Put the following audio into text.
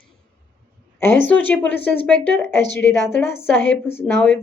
SOG police inspector HD Ratda Saheb નાઓએ.